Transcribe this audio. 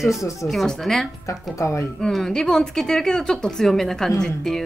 そうそうそう。きましたね。かっこかわいい。うん、リボンつけてるけどちょっと強めな感じっていう。